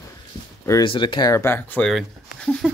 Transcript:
Or is it a car backfiring?